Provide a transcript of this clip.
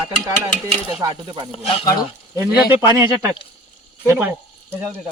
झाकण काढ आणि ते त्याचं आटू दे पाणी पूर्ण. काढू. हे ते पाणी ह्याच्यात टाक. हे पाणी.